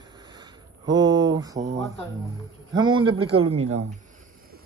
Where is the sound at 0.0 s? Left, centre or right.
Centre.